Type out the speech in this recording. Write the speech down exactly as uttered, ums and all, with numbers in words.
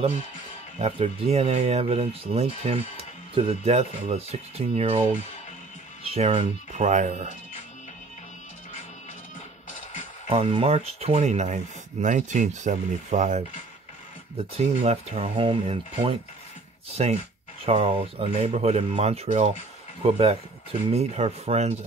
After D N A evidence linked him to the death of a sixteen-year-old Sharon Pryor. On March twenty-ninth, nineteen seventy-five, the teen left her home in Point Saint Charles, a neighborhood in Montreal, Quebec, to meet her friends.